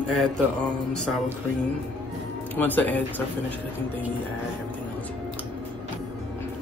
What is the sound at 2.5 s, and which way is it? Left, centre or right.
Mantra, centre.